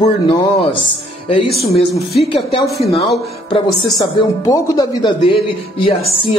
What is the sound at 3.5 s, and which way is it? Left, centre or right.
Speech, centre.